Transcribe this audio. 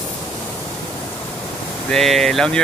De la